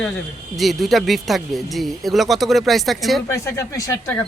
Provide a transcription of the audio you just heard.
দেওয়া যাবে। জি, দুইটা বিফ থাকবে। জি, এগুলো কত করে প্রাইস থাকছে? এগুলো প্রাইস থাকছে আপনি 60 টাকা।